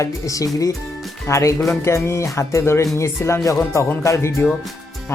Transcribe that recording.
শীঘ্রই। আর এগুলোকে আমি হাতে ধরে নিয়ে এসেছিলাম যখন, তখনকার ভিডিও।